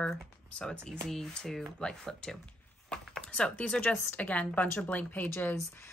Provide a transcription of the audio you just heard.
So it's easy to like flip to. So these are just, again, bunch of blank pages.